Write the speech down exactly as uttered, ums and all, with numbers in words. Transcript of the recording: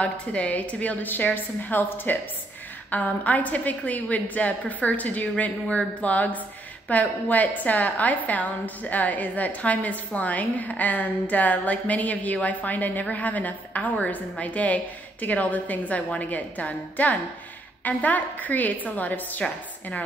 Today to be able to share some health tips. Um, I typically would uh, prefer to do written word blogs, but what uh, I found uh, is that time is flying, and uh, like many of you, I find I never have enough hours in my day to get all the things I want to get done done. And that creates a lot of stress in our